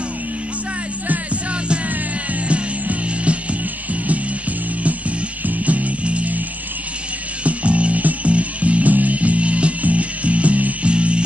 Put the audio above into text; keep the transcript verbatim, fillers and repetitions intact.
Sześćdziesiąty!